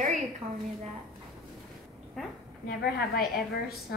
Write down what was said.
Dare you call me that? Huh? Never have I ever.